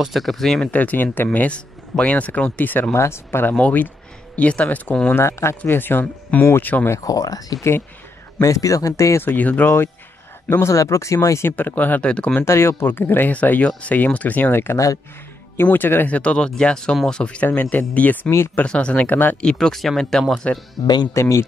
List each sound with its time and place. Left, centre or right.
0.0 s speech: centre
0.7 s speech: left
5.1 s speech: left
7.0 s speech: left
9.2 s speech: left
10.5 s speech: left
11.5 s speech: left
12.4 s speech: left
16.2 s speech: centre
18.3 s speech: left
18.6 s speech: centre
19.4 s speech: centre
20.8 s speech: left
21.1 s speech: left